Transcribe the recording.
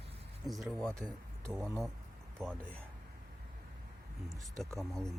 Зривати, то воно падає. Ось така малина.